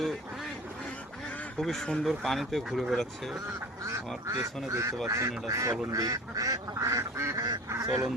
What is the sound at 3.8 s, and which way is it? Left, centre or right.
Duck, right.